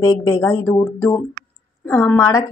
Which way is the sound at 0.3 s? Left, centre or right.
Centre.